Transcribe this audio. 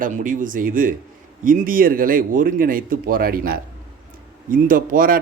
முடிவு செய்து இந்தியர்களை ஒருங்கிணைத்து போராடினார். இந்த.